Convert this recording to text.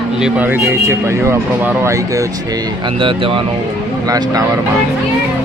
Lift આવી ગઈ છે ભાઈઓ, આપણો વારો આવી ગયો છે અંદર જવાનો ગ્લાસ ટાવરમાં.